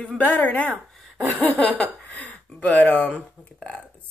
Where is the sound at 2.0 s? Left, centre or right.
Left.